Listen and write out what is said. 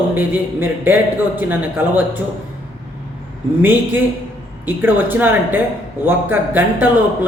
ఉండేది. మీరు డైరెక్ట్గా వచ్చి నన్ను కలవచ్చు. మీకు ఇక్కడ వచ్చినారంటే ఒక్క గంట లోపల.